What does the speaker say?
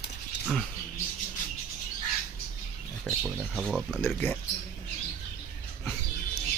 এক এক করে দেখাবো আপনাদেরকে।